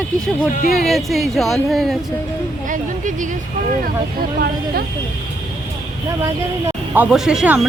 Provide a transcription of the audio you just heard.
কিসে ভর্তি হয়ে গেছে, এই জল হয়ে গেছে। একজনকে জিজ্ঞেস করো না কোথায় পার্কটা। অবশেষে আমরা।